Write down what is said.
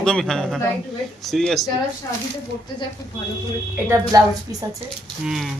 একদমই, হ্যাঁ। Light weight. Seriously. যারা শাদিতে পড়তে যায়, খুব ভালো করে। এটা ব্লাউজ পিস আছে।